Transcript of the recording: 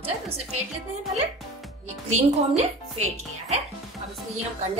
जाए तो उसे फेंट लेते हैं पहले। ये क्रीम को हमने फेंट लिया है। अब इसमें ये हम।